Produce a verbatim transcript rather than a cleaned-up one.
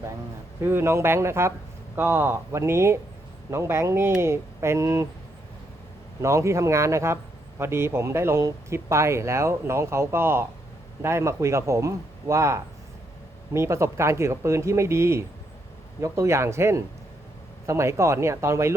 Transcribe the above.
แบงค์ครับ ชื่อน้องแบงค์นะครับ ก็วันนี้น้องแบงค์นี่เป็นน้องที่ทำงานนะครับ พอดีผมได้ลงคลิปไปแล้วน้องเขาก็ได้มาคุยกับผมว่ามีประสบการณ์เกี่ยวกับปืนที่ไม่ดี ยกตัวอย่างเช่น สมัยก่อนเนี่ยตอนวัย